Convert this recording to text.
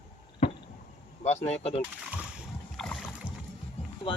बस नाही, एक दोन.